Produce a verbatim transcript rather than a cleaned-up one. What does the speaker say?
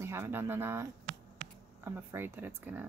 Haven't done that. I'm afraid that it's gonna